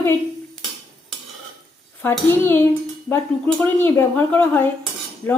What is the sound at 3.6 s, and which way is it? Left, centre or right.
Speech, centre.